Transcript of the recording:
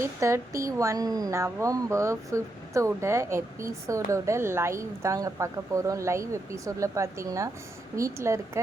31 November 5த்தோட எபிசோடோட live தாங்க பார்க்க போகிறோம். லைவ் எபிசோடில் பார்த்தீங்கன்னா வீட்டில் இருக்க